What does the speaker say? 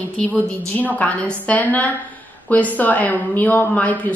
Definitivo di Gino Canesten. Questo è un mio mai più